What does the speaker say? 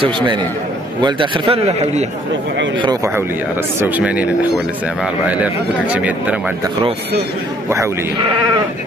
86. والده خرفان ولا حوليه؟ خروف وحوليه. راه 86 الاخوان اللي سامع، 4300 درهم عندها خروف وحوليه.